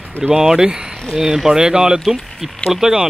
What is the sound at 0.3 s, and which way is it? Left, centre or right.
Speech, centre.